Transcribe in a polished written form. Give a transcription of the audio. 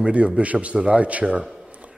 Committee of Bishops that I chair.